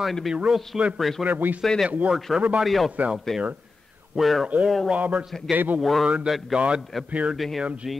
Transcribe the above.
To be real slippery is whenever we say that works for everybody else out there, where Oral Roberts gave a word that God appeared to him, Jesus.